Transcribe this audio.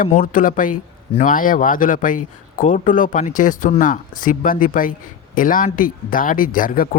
న్యాయమూర్తులపై, న్యాయవాదులపై, కోర్టులో పనిచేస్తున్న సిబ్బందిపై ఎలాంటి దాడి జరగకుండా.